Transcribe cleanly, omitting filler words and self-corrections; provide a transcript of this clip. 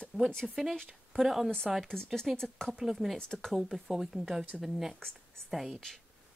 Once you're finished, put it on the side because it just needs a couple of minutes to cool before we can go to the next stage.